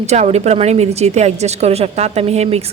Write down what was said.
तुमच्या आवडीप्रमाणे मिरची इथे ॲडजस्ट करू शकता. आता मी हे मिक्स.